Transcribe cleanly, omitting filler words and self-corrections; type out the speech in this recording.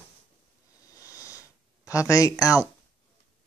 Puppy, out.